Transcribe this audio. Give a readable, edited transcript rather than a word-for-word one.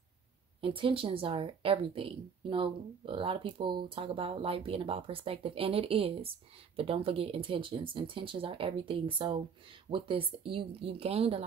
Intentions are everything. You know, a lot of people talk about life being about perspective, and it is, but don't forget intentions. Intentions are everything. So with this, you gained a lot.